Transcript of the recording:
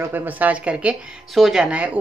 पे मसाज करके सो जाना है।